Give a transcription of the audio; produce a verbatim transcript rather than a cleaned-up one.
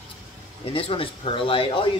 And this one is perlite. I'll use